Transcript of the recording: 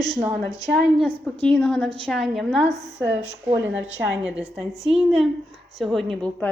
Успішного навчання, спокійного навчання. В нас в школі навчання дистанційне. Сьогодні був